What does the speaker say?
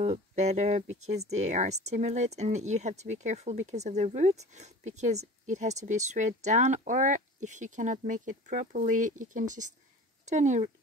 Better because they are stimulated, and you have to be careful because of the root, because it has to be straight down, or if you cannot make it properly, you can just turn it.